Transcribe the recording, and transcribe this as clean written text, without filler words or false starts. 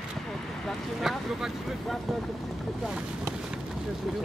Zaczyna, prowadzimy, to przyspieszamy.